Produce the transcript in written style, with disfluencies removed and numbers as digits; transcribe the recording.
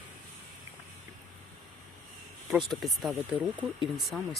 Просто підставити руку, і він сам ось.